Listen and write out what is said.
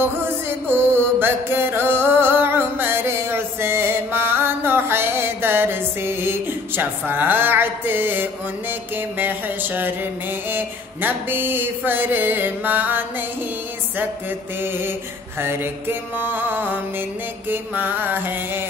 अबू बकर उमर उस्मान हैदर से शफ़ाअत उनके महशर में नबी फरमा नहीं सकते। हर एक मोमिन की माँ है।